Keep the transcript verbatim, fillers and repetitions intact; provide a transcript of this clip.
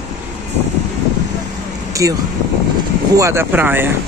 Aqui, ó. Rua da Praia.